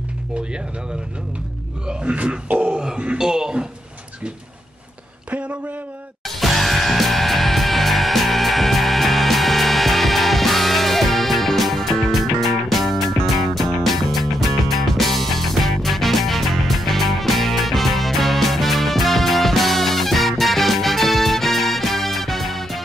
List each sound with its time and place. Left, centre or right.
1.9 s grunt: right
2.6 s grunt: centre
3.2 s a man's voice: centre
5.3 s a man's voice: right
6.2 s music: centre